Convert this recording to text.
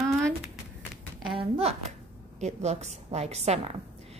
On, and look, it looks like summer.